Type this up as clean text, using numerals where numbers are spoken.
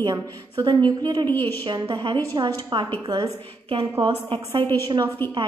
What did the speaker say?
So the nuclear radiation, the heavy charged particles can cause excitation of the